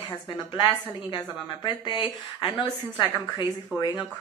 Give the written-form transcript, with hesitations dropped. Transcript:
It has been a blast telling you guys about my birthday. I know it seems like I'm crazy for wearing a